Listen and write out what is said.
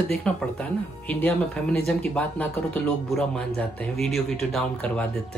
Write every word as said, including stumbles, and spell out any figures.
देखना पड़ता है ना। इंडिया में फेमिनिज्म की बात ना करो तो लोग बुरा मान जाते हैं, video video down करवा देते हैं।